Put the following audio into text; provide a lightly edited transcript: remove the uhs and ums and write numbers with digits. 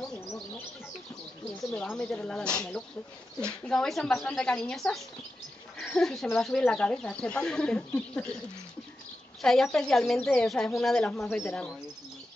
Se me vas a meter el ala en el ojo. Y como veis son bastante cariñosas. Sí, se me va a subir la cabeza este paso, pero... O sea, ella especialmente, o sea, es una de las más veteranas.